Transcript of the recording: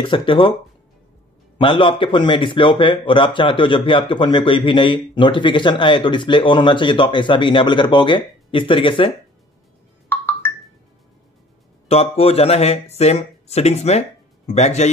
देख सकते हो। मान लो आपके फोन में डिस्प्ले ऑफ है और आप चाहते हो जब भी आपके फोन में कोई भी नई नोटिफिकेशन आए तो डिस्प्ले ऑन होना चाहिए, तो आप ऐसा भी इनेबल कर पाओगे इस तरीके से। तो आपको जाना है सेम सेटिंग्स में, बैक जाइए।